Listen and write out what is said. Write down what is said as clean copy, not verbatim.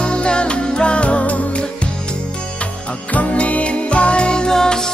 And round, accompanied by the